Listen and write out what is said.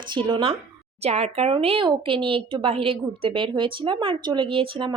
ছিল না, যার কারণে ওকে নিয়ে একটু বাহিরে ঘুরতে বের হয়েছিলাম আর চলে গিয়েছিলাম।